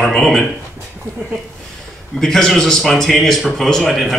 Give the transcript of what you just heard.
Moment. Because it was a spontaneous proposal, I didn't have